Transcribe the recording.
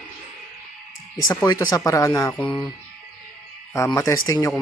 Isa po ito sa paraan na kung matesting nyo kung